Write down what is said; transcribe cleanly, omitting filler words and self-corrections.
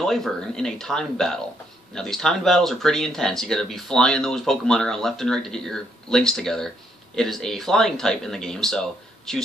Noivern in a timed battle. Now these timed battles are pretty intense. You gotta be flying those Pokemon around left and right to get your links together. It is a flying type in the game, so choose